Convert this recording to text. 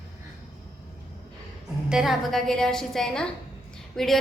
तर हा बघा, गेल्या वर्षीचा आहे ना व्हिडिओ.